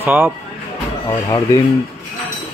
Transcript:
Shop और हर दिन।